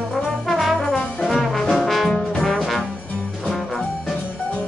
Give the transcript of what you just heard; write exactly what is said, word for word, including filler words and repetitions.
(no speech)